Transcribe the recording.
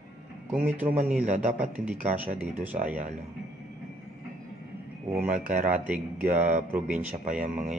Kung Metro Manila, dapat hindi kasya dito sa Ayala. O may karatig probinsya pa yung mga.